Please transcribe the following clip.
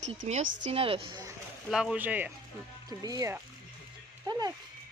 360,000 la rouge كبيرة. ثلاث.